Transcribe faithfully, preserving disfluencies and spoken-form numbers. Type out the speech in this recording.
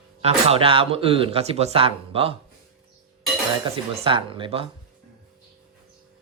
อ่ะข่าวดาวมืออื่นเขาสิบ่สั่งบ่ อะไรก็สิบ่สั่งไหนบ่